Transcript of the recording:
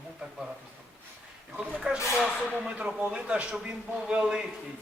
Так багато зробив. І коли ми кажемо особу митрополита, щоб він був великий,